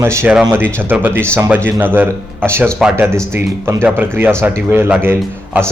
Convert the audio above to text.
शहरामध्ये छत्रपती संभाजीनगर अशाच पाट्या दिसतील, पण त्या प्रक्रियासाठी वेळ लागेल असं.